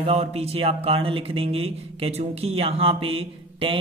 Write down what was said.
और पीछे आप कारण लिख देंगे कि चूंकि यहाँ पे tan।